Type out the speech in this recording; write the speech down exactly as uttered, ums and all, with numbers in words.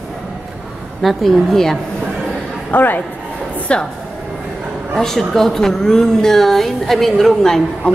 Nothing in here. All right, so I should go to room nine. I mean room nine.